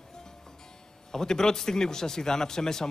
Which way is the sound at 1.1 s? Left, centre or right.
Centre.